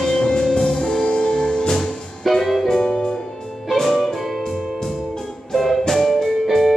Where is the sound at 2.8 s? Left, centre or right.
Left.